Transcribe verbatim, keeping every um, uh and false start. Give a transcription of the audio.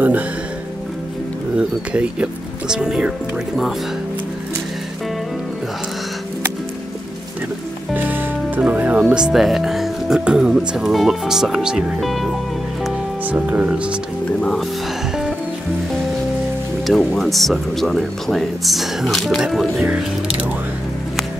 Uh, okay, yep, this one here, break them off. Ugh. Damn it. Don't know how I missed that. Let's have a little look for suckers here. Here we go. Suckers, let's take them off. We don't want suckers on our plants. Oh, look at that one there. There we go.